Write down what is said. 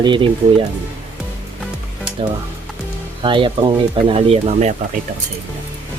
Rin po yan. Ito, kaya pang ipanali yan. Mamaya pakita ko sa inyo.